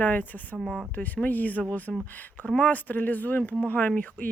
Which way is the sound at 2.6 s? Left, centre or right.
Left.